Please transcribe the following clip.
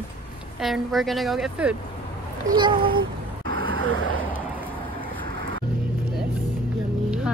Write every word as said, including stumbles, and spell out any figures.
And we're gonna go get food. Yay! This. Yummy.